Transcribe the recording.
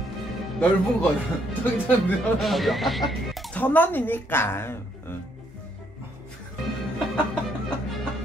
넓은 거는 점점 늘어나. 1,000원이니까. 응.